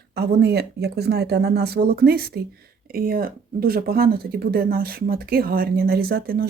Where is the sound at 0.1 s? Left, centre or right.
Right.